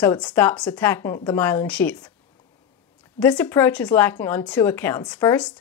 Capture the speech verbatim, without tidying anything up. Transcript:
So it stops attacking the myelin sheath. This approach is lacking on two accounts. First,